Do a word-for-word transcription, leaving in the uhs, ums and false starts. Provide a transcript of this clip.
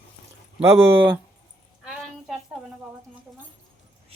বাবু। আর আঙুল চাটতে হবে না বাবা তোমাকে মা।